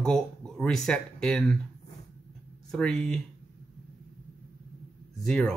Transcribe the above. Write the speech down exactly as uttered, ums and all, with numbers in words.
Go reset in three, zero.